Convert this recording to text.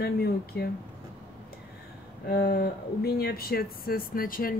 Намеки. Умение общаться с начальником.